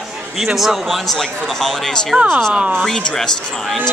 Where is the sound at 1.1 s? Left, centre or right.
Centre.